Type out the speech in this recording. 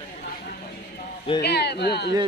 ये।